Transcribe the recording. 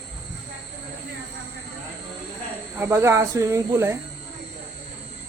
हा बघा, हा स्विमिंग पूल आहे.